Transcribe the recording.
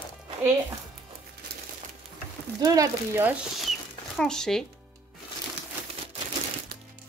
Et de la brioche tranchée.